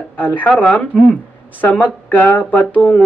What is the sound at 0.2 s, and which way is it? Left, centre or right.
Speech, left.